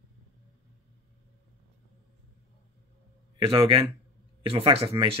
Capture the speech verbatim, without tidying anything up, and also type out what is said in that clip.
Here's low again. Here's more facts information.